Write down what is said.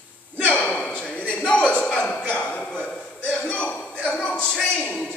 Never want to change. They know it's ungodly, but there's no change.